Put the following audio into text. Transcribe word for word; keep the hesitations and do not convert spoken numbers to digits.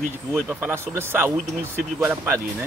Vídeo aqui hoje para falar sobre a saúde do município de Guarapari, né?